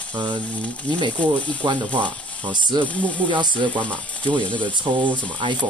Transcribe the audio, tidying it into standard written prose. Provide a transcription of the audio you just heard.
你每过一关的话，好，目标12关嘛，就会有那个抽什么 iPhone。